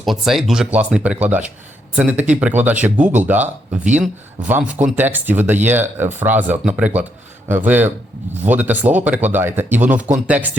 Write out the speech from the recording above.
Оцей дуже класний перекладач. Це не такий перекладач, як Google, да? Він вам в контексті видає фрази. От, наприклад, ви вводите слово, перекладаєте, і воно в контексті.